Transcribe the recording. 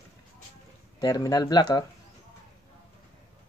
Terminal block, oh.